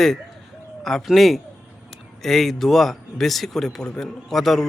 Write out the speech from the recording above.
আপনি এই দোয়া বেশি করে পড়বেন। কদারুল।